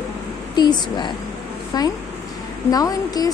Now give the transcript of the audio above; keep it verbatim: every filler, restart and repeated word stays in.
T square. Fine. Now in case